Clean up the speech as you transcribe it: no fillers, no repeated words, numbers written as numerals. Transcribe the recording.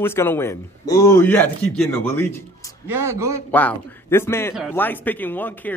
Who's gonna win? Ooh, you have to keep getting the Waluigi. Yeah, go ahead. Wow, this man likes picking one character.